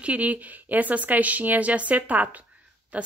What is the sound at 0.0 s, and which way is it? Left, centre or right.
A woman's voice, right.